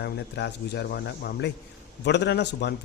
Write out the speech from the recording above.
ત્રાસ ગુજારવાના મામલે વડોદરાના સુભાનપુરા.